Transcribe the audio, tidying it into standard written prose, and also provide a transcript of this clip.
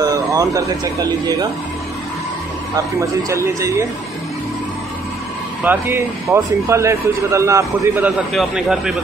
On करके check कर लीजिएगा, आपकी मशीन चलनी चाहिए। बाकी बहुत सिंपल है स्विच बदलना, आप खुद ही बदल सकते हो, अपने घर पे।